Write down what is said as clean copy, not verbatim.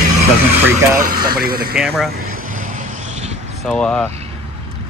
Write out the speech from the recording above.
Doesn't freak out somebody with a camera. So.